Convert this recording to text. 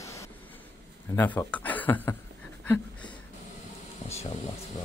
نفق. ما شاء الله.